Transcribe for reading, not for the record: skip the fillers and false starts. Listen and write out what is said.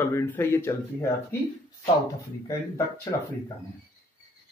Winds है ये चलती है आपकी साउथ अफ्रीका यानी दक्षिण अफ्रीका में।